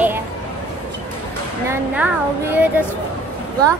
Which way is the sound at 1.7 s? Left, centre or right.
Centre.